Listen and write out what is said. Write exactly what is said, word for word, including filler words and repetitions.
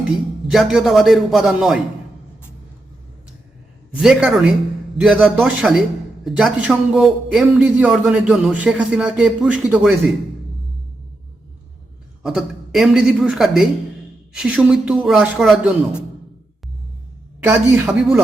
জাতীয়তাবাদের উপাদান নয়। যে কারণে দুই হাজার দশ সালে জাতিসংঘ এমডিজি অর্জনের জন্য শেখ হাসিনাকে পুরস্কৃত করেছে, অর্থাৎ এমডিজি পুরস্কার দেয় শিশু মৃত্যু হ্রাস করার জন্য। কাজী হাবিবুল।